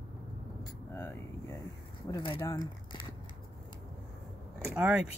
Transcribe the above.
Yeah. What have I done? R.I.P.